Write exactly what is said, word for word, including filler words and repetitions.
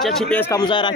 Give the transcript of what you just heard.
अच्छी पेस का मुजाहरा।